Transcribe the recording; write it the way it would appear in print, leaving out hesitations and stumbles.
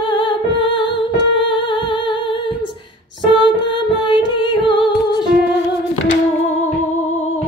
Mountains, sought the mighty ocean floor.